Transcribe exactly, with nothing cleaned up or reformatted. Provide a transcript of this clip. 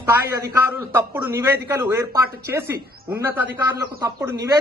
స్థాయి అధికారులు తప్పుడు నివేదికలు ఏర్పాటు చేసి ఉన్నతాధికారులకు తప్పుడు నివేదిక.